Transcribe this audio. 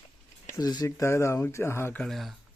ತ್ರಿಷಿಕ್ ತೆಗೆದ ಅವನಿಗೆ ಹಾಕಳೆ.